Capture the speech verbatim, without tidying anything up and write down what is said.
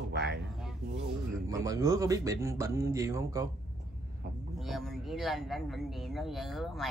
Hoài ngứa uống. Mà mà ngứa có biết bệnh bệnh gì không cô? Không biết. Giờ mình chỉ lên đến bệnh viện nó giờ ngứa mày.